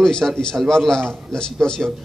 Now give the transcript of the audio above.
Y salvar la situación.